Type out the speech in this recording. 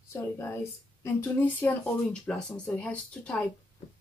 Sorry guys, and Tunisian orange blossom. So it has two type.